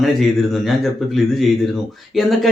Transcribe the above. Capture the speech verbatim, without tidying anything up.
അങ്ങനെ ചെയ്തിരുന്നു, ഞാൻ ചെറുപ്പത്തിൽ ഇത് ചെയ്തിരുന്നു എന്നൊക്കെ.